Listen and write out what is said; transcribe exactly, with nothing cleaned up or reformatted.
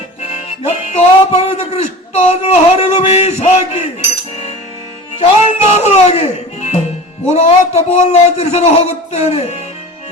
ಯತ್ನೋಪವಿತ ಕೃಷ್ಣಾಜನ ಹರಿದು ಬೀಸಾಕಿ ಚಾಂಡಾಲನಾಗಿ ಪುನಃ ತಪವನ್ನು ಆಚರಿಸಲು ಹೋಗುತ್ತೇನೆ.